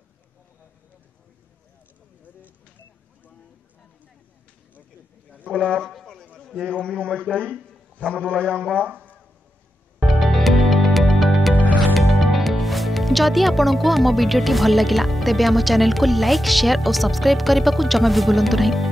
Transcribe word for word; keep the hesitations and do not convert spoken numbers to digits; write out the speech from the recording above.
Club K Romeo Meitei Samadula Yangba. ଯଦି ଆପଣଙ୍କୁ ଆମ ଭିଡ଼ିଓଟି ଭଲ ଲାଗିଲା, ତେବେ ଆମ ଚ୍ୟାନେଲକୁ ଲାଇକ୍, ସେୟାର ଓ ସବସ୍କ୍ରାଇବ୍ କରିବାକୁ ଜମା ବି ଭୁଲନ୍ତୁ ନାହିଁ।